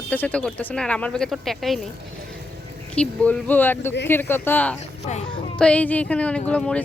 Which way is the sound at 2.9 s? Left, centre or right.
Centre.